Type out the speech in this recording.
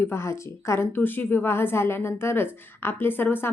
विवाहाची, कारण तुळशी विवाह झाल्यानंतरच आपले सर्व.